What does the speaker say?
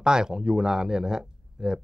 ใต้ของยูนานเนี่ยนะฮะ